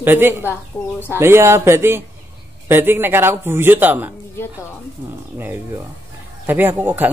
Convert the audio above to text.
Berarti mbahku. Lah ya berarti nek karo aku buyut to, Mak? Iya to. Ya iya. Tapi aku kok gak.